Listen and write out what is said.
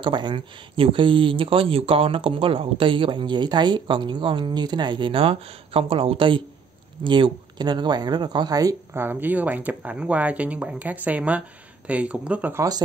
Các bạn nhiều khi như có nhiều con nó cũng có lộ ti, các bạn dễ thấy, còn những con như thế này thì nó không có lộ ti nhiều, cho nên các bạn rất là khó thấy. Và thậm chí các bạn chụp ảnh qua cho những bạn khác xem á thì cũng rất là khó xem.